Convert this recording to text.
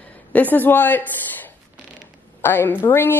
This is what I'm bringing.